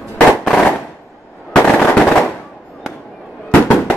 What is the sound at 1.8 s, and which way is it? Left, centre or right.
Machine gun, centre.